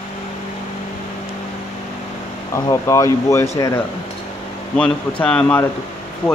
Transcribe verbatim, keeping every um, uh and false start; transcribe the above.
I hope all you boys had a wonderful time out at the